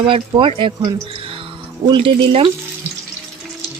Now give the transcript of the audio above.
দেওয়ার পর এখন উল্টে দিলাম।